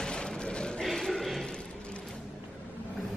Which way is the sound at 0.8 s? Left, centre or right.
Centre.